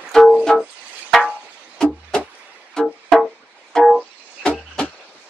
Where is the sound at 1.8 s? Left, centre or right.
Centre.